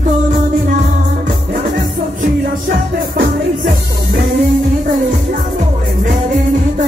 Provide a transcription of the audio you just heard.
E adesso ci lasciate fare il sesso, Made in Italy, l'amore, Made in Italy.